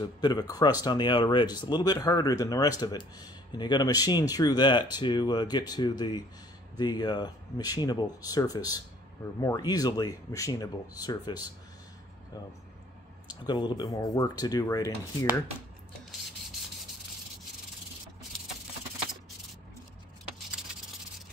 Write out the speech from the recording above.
A bit of a crust on the outer edge. It's a little bit harder than the rest of it, and you got to machine through that to get to the machinable surface, or more easily machinable surface. I've got a little bit more work to do right in here.